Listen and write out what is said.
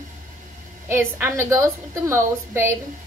It's I'm the ghost with the most, baby.